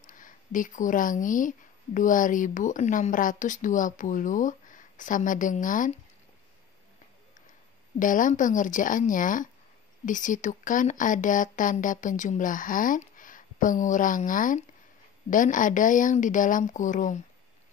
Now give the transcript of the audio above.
dikurangi 2620 sama dengan, dalam pengerjaannya, di situ kan ada tanda penjumlahan, pengurangan, dan ada yang di dalam kurung.